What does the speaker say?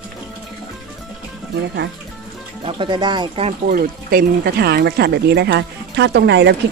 นี่นะคะ เราก็จะได้ก้ามปูหลุดเต็มกระถางลักษณะแบบนี้นะคะ ถ้าตรงไหนเราคิด